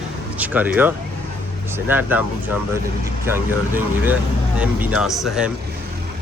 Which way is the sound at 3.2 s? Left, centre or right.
Centre.